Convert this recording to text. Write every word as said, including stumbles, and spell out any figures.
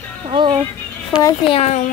Oh, fuzzy.